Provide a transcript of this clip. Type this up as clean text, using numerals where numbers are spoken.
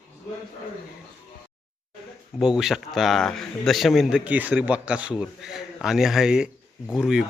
बघू शकता, दशम हिंद केसरी बकासूर आणि आहे गुरु.